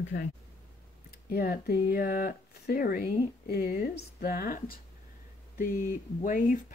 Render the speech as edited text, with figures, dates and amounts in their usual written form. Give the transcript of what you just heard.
Okay. Yeah, the theory is that the wave